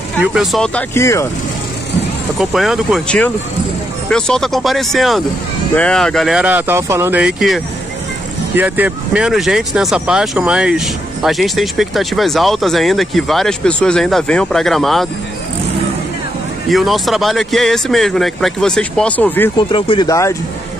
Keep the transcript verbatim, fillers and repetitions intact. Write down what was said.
E o pessoal tá aqui, ó, acompanhando, curtindo. O pessoal tá comparecendo, né? A galera tava falando aí que ia ter menos gente nessa Páscoa, mas a gente tem expectativas altas ainda, que várias pessoas ainda venham pra Gramado. E o nosso trabalho aqui é esse mesmo, né? Para que vocês possam vir com tranquilidade.